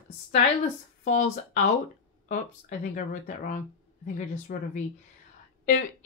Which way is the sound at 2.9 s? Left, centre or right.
Left.